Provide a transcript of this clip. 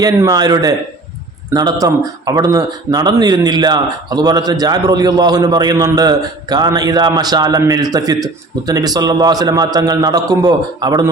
ന്മാരുടെ നടത്തം അവിടുന്ന് നടന്നിരുന്നില്ല. അതുപോലെ തന്നെ ജാബിർ റളിയല്ലാഹു അൻഹു പറയുന്നുണ്ട്, കാന ഇദാ മശാ ലം യൽതഫിത്, മുത്തുനബി സല്ലല്ലാഹു അലൈഹി വസല്ലമ തങ്ങൾ നടക്കുമ്പോൾ അവിടുന്ന്